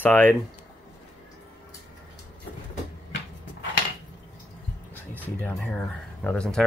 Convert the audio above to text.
Side. So you see down here. Now this entire